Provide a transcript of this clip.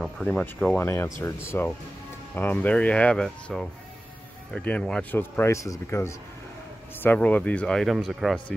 Pretty much go unanswered. So there you have it. So again, watch those prices, because several of these items across